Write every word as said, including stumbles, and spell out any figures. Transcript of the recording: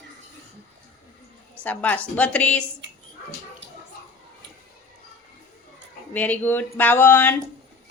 શાબાશ. બત્રીસ, very good. બાવન.